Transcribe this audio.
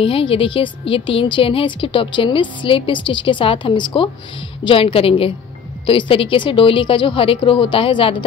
हैं। ये देखिए, ये 3 चेन है, इसकी टॉप चेन में स्लिप स्टिच के साथ हम इसको जॉइंट करेंगे। तो इस तरीके से डोली का जो हर एक रो होता है ज़्यादातर।